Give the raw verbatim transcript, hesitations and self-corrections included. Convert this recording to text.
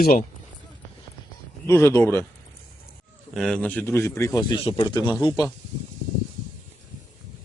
Визвав? Дуже добре. Е, значить, друзі, приїхала слідчо оперативна група.